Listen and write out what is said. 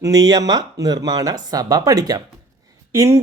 നിയമനിർമ്മാണ സഭ പഠിക്കാം.